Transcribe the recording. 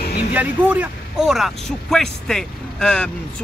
In via Liguria. Ora su queste